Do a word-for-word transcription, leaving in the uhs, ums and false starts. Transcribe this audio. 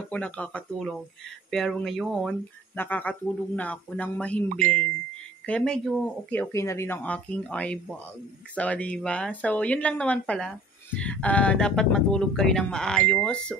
Ako nakakatulog. Pero ngayon, nakakatulog na ako ng mahimbing. Kaya medyo okay-okay na rin ang aking eye bag. So, diba? So, yun lang naman pala. Uh, dapat matulog kayo ng maayos.